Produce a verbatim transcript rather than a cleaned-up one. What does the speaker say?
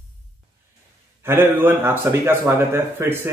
Hello everyone, आप सभी का स्वागत है फिर से।